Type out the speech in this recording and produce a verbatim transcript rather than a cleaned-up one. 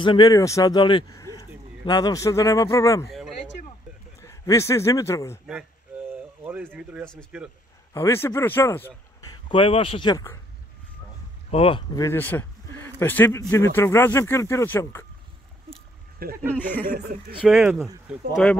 Uznemirio sad, ali nadam se da nema problema. Krećemo. Vi ste iz Dimitrovgrada? Ne, ona je iz Dimitrova, ja sam iz Pirota. A vi ste Piroćanac? Da. Koja je vaša ćerka? Ova, vidi se. Pa jesi ti Dimitrovgrađanka ili Piroćanka? Svejedno. To je